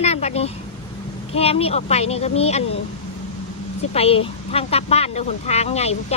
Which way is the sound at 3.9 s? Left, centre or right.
Left.